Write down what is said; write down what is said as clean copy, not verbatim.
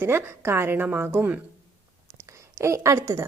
കാരണമാകും. ഇനി അടുത്തത്.